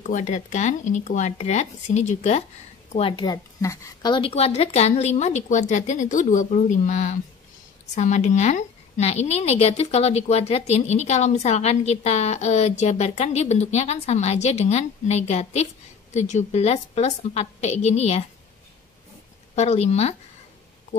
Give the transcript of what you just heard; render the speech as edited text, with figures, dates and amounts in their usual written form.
Kuadratkan, ini kuadrat, sini juga kuadrat. Nah, kalau dikuadratkan, 5 dikuadratin itu 25. Sama dengan, nah ini negatif kalau dikuadratin, ini kalau misalkan kita jabarkan dia bentuknya kan sama aja dengan negatif 17 plus 4P gini ya, per 5.